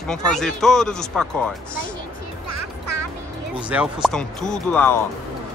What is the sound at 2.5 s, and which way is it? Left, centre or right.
Music, right.